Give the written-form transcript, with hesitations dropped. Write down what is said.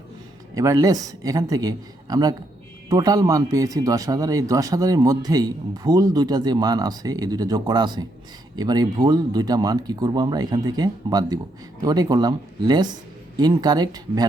এবার লেস, এখান থেকে আমরা টোটাল মান পেয়েছি 10,000। এই 10,000-এর মধ্যেই ভুল দুইটা যে মান আছে, এই দুইটা যোগ করা আছে। এবার এই ভুল দুইটা মান কি করব আমরা? এখান থেকে বাদ দিব। তো ওটাই করলাম, less incorrect value.